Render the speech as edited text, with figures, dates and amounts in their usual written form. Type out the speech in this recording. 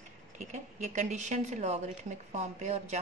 ठीक है, ये कंडीशन से लॉगरिथमिक फॉर्म पे और।